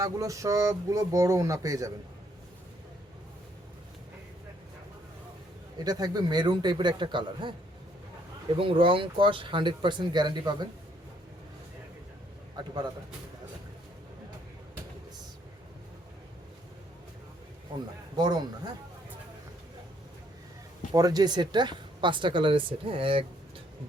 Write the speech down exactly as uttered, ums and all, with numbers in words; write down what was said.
ওড়নাগুলো সবগুলো বড় ওড়না পেয়ে যাবেন। এটা থাকবে মেরুন টাইপের একটা কালার, হ্যাঁ, এবং রং কস hundred percent guarantee পাবেন। আটু পাড়াটা ওড়না, বড় ওড়না, হ্যাঁ। পরের যে সেটটা পাঁচটা কালারের সেট, হ্যাঁ, এক।